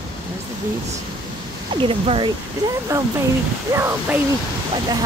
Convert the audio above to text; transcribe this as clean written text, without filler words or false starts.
There's the beach. I get a birdie. Is that a little baby? Little baby. What the hell?